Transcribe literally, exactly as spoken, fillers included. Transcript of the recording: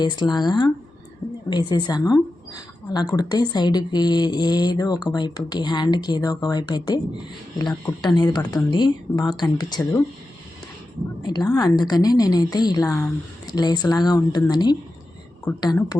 లేస్లాగా వేసేసాను. అలా కుడితే సైడ్కి ఏదో ఒక వైపుకి, హ్యాండ్కి ఏదో ఒక వైపు అయితే ఇలా కుట్టు అనేది పడుతుంది, బాగా కనిపించదు ఇలా. అందుకనే నేనైతే ఇలా లేస్లాగా ఉంటుందని కుట్టాను.